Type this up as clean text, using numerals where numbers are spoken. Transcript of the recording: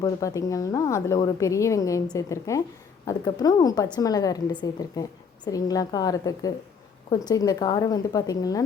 போது பார்த்திங்கன்னா அதில் ஒரு பெரிய வெங்காயம் சேர்த்துருக்கேன். அதுக்கப்புறம் பச்சை மிளகாய் 2 சேர்த்துருக்கேன். சரிங்களா? காரத்துக்கு கொஞ்சம் இந்த காரம் வந்து பார்த்திங்கன்னா.